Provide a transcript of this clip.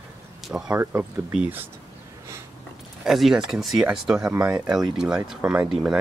The heart of the beast. As you guys can see, I still have my LED lights for my Daemonite.